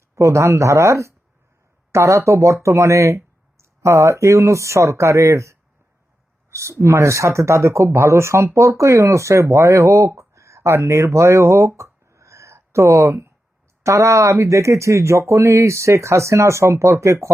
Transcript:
প্রধান ধারার, তারা তো বর্তমানে ইউনূস সরকারের মানে সাথে তাদের খুব ভালো সম্পর্ক, ইউনূসের ভয়ে হোক আর নির্ভয়ে হোক। তো তারা, আমি দেখেছি যখনই শেখ হাসিনা সম্পর্কে